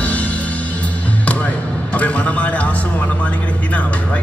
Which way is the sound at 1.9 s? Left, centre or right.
Left.